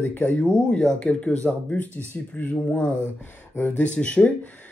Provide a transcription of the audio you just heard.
Des cailloux, il y a quelques arbustes ici plus ou moins desséchés.